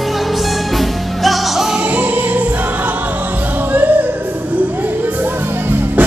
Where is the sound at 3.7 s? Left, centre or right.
Right.